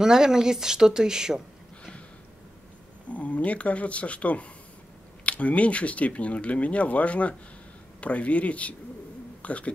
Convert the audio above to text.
Но, наверное, есть что-то еще. Мне кажется, что в меньшей степени, но для меня важно проверить, как сказать,